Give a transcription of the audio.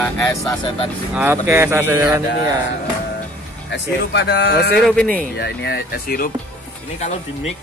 Es sasetan di sini. Oke, sasetan ini ya. Es sirup ada. Oh, sirup ini. Ya, ini es sirup. Ini kalau di mix.